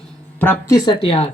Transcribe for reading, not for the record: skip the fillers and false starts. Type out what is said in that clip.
प्राप्तीसाठी आज.